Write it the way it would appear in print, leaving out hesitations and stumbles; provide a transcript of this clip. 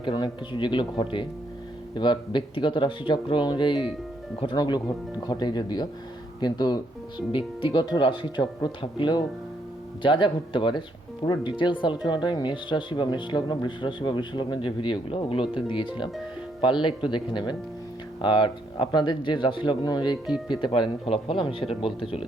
অনেক কিছু যেগুলো ঘটে, এবার ব্যক্তিগত রাশিচক্র অনুযায়ী ঘটনাগুলো ঘটে যদিও, কিন্তু ব্যক্তিগত রাশিচক্র থাকলেও যা যা ঘটতে পারে পুরো ডিটেলস আলোচনাটাই মেষ রাশি বা মেষলগ্ন, বৃষ রাশি বা বৃষলগ্নের যে ভিডিওগুলো ওগুলোতে দিয়েছিলাম, পারলে একটু দেখে নেবেন। আর আপনাদের যে রাশিলগ্ন অনুযায়ী কী পেতে পারেন ফলাফল, আমি সেটা বলতে চলেছি।